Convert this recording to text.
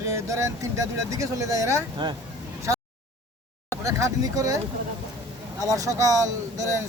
ধরেন 3টা 2টার দিকে চলে যায় এরা। হ্যাঁ। ওরা খাটনি করে আবার সকাল ধরেন।